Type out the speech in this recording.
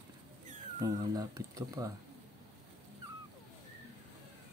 Oh, malapit ka pa.